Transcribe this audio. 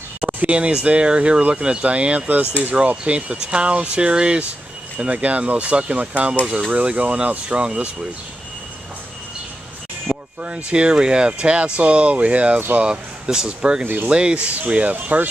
More peonies there. Here we're looking at dianthus. These are all Paint the Town series. And again, those succulent combos are really going out strong this week. More ferns here. We have tassel. We have, this is burgundy lace. We have